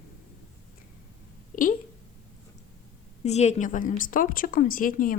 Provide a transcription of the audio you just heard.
І з'єднувальним стовпчиком з'єднуємо.